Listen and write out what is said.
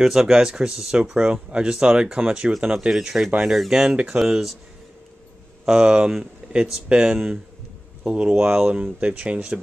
What's up, guys? Chris is SoPro. I just thought I'd come at you with an updated trade binder again because it's been a little while and they've changed a